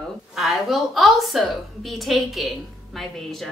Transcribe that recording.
I will also be taking my Veja.